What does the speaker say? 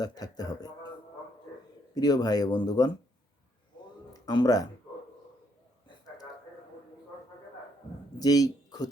থাকতে হবে। প্রিয় ভাই ও বন্ধুগণ, আমরা যেই ক্ষতি।